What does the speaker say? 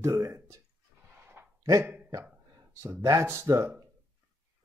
Do it. Okay, yeah. So that's the